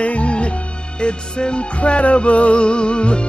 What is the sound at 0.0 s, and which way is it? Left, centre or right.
Music, left.